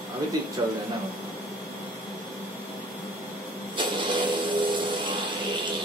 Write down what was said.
अभी तो चल रहा है ना।